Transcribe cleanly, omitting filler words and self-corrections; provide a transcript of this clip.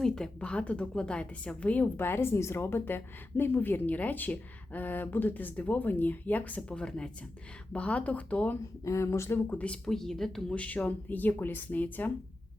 Багато докладайтеся. Ви в березні зробите неймовірні речі, будете здивовані, як все повернеться. Багато хто, можливо, кудись поїде, тому що є колісниця.